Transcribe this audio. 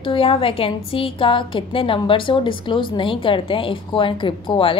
तो यहाँ वैकेंसी का कितने नंबर से वो डिस्क्लोज नहीं करते हैं इफ्को एंड क्रिभको वाले।